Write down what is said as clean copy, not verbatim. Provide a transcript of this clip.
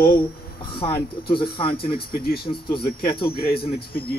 Go hunt to the hunting expeditions, to the cattle grazing expeditions.